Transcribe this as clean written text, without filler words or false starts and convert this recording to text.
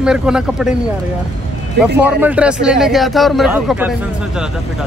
मेरे को ना कपड़े नहीं आ रहे यार, मैं फॉर्मल ड्रेस लेने गया था और मेरे को कपड़े नहीं।